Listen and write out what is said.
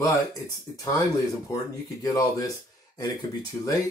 But it's timely is important. You could get all this and it could be too late.